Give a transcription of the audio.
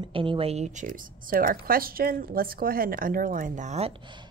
Any way you choose. So our question, let's go ahead and underline that.